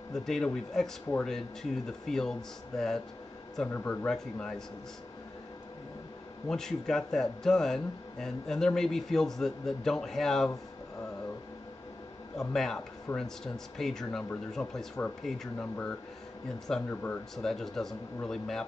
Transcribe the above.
the data we've exported to the fields that Thunderbird recognizes. Once you've got that done, and there may be fields that don't have a map, for instance, pager number. There's no place for a pager number in Thunderbird, so that just doesn't really map.